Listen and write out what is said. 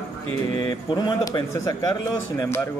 Que por un momento pensé sacarlo, sin embargo.